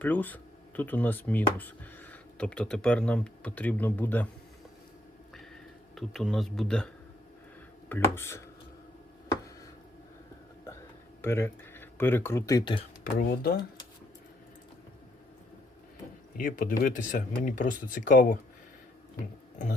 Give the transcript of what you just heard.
Плюс, тут у нас мінус. Тобто тепер нам потрібно буде, тут у нас буде плюс. Перекрутити провода і подивитися. Мені просто цікаво.